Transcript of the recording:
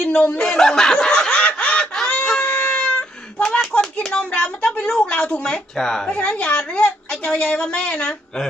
กินนมแน่นอน เพราะว่าคนกินนมเรามันต้องเป็นลูกเราถูกไหม ใช่ เพราะฉะนั้นอย่าเรียกไอ้เจ้าใหญ่ว่าแม่นะ เอ